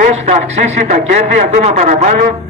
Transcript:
Θα αυξήσει τα κέρδη ακόμα παραπάνω.